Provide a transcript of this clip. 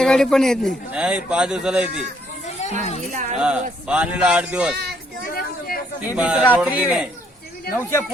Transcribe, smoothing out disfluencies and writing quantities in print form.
गाडी पण येत नाही. नाही, 5 दिवसाला येते. हा, पाणीला 8 दिवस. रोड बी नाही. 900.